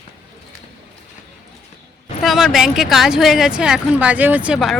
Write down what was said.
তো আমার ব্যাংকে কাজ হয়ে গেছে, এখন বাজে হচ্ছে 12।